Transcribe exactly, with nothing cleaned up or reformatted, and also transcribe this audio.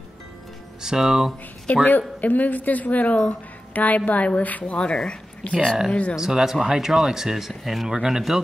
So it, mo it moves this little guy by with water. It yeah, so that's what hydraulics is, and we're going to build.